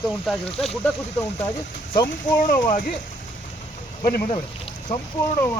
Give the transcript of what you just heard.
ಉಂಟಾಗಿರುತ್ತೆ. ಗುಡ್ಡ ಕುಸಿತ ಉಂಟಾಗಿ ಸಂಪೂರ್ಣವಾಗಿ, ಬನ್ನಿ ಮುಂದೆ ಬನ್ನಿ, ಸಂಪೂರ್ಣವಾಗಿ.